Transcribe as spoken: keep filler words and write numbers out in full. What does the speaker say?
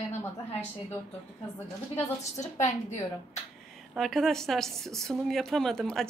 Dayanamadı. Her şeyi dört dörtlük hazırladı. Biraz atıştırıp ben gidiyorum. Arkadaşlar, sunum yapamadım.